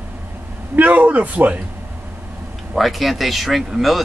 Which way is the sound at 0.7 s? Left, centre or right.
Right.